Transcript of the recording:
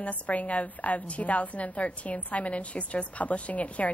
In the spring of 2013, Simon & Schuster's publishing it here.